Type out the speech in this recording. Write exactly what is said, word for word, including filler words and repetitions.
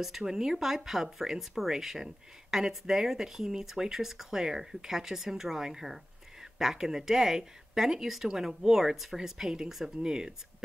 To a nearby pub for inspiration, and it's there that he meets waitress Claire, who catches him drawing her. Back in the day, Bennett used to win awards for his paintings of nudes.